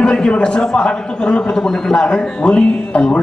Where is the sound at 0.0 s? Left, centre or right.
Left.